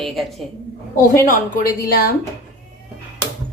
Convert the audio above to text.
হয়ে গেছে। Oven on করে দিলাম।